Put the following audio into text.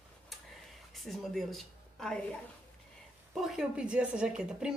Esses modelos. Ai, ai, ai. Por que eu pedi essa jaqueta?